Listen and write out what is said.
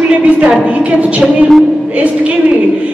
შვილების დარდი, იქეთ ჩემი ეს ტკივილი.